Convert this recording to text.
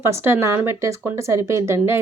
First అది నానబెట్టేసుకుంటే సరిపోయిద్దండి.